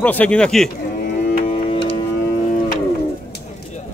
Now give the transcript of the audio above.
Prosseguindo aqui.